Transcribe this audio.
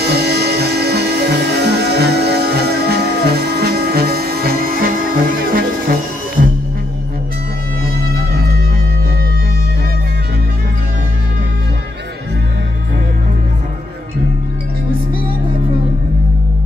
It was me on that road.